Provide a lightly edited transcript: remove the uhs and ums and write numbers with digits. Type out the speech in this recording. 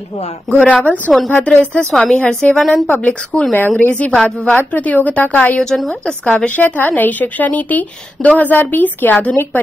हुआ। घोरावल सोनभद्र स्थित स्वामी Harsewanand public school में अंग्रेजी वाद विवाद प्रतियोगिता का आयोजन हुआ, जिसका विषय था नई शिक्षा नीति 2020 की आधुनिक।